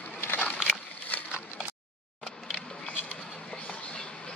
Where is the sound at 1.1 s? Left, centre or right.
Left.